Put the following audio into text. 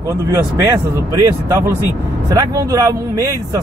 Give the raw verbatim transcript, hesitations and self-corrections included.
Quando viu as peças, o preço e tal, falou assim: será que vão durar um mês essas